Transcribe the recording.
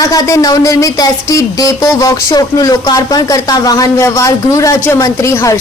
ખાતે નવનિર્મિત ST depot વર્કશોપનું લોકાર્પણ કરતા વાહન વ્યવહાર ગૃહ રાજ્યમંત્રી હર્ષ.